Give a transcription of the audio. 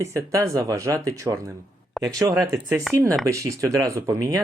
Та заважати чорним. Якщо грати c7 на b6, одразу поміняти.